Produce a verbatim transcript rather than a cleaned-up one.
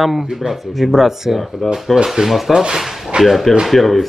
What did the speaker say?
Вибрации. Вибрации. Да, когда открывается термостат, я первый, первый.